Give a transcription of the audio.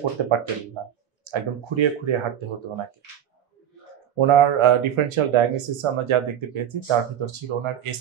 করতে পারতেন না, একদম খুঁড়িয়ে খুঁড়িয়ে হাঁটতে হতো ওনাকে। ওনার ডিফারেন্সিয়াল ডায়াগনোসিস আমরা যা দেখতে পেয়েছি তার ভিতর ছিল ওনার।